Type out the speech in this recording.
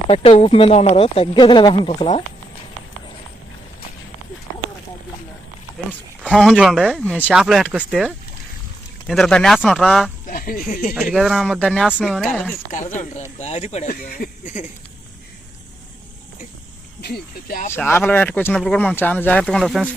పట్టే ఊపు మీద ఉన్నారు, తగ్గేది లేదంటారు అసలు. ఫ్రెండ్స్ పాము చూడండి, నేను చేపలు వేటకొస్తే ఇంత దాన్ని వేస్తున్నా, అది కదా నా దాన్ని వేస్తున్నావు అని. చేపల వేటకు వచ్చినప్పుడు కూడా మనం చాలా జాగ్రత్తగా ఉండాలి ఫ్రెండ్స్.